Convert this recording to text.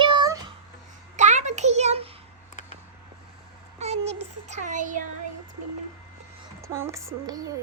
Gel bakayım. Anne bizi tarıyor öğretmenim. Tamam kızım, geliyorum.